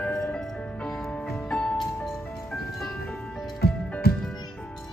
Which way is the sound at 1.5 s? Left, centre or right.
Left.